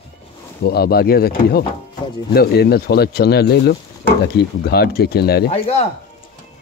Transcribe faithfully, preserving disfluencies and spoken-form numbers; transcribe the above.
तो अब आगे रखी हो। लो ये में थोड़ा चना ले लो ताकि घाट के किनारे। आएगा।